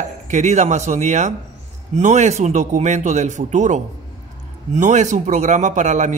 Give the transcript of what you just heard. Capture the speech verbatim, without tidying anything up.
Querida Amazonía no es un documento del futuro, no es un programa para la